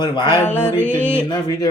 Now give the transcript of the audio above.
வாயை மூடிட்டு இருந்தீங்கன்னா வீடியோ.